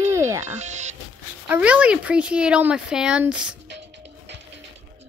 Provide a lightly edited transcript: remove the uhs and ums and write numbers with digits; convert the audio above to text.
Yeah. I really appreciate all my fans.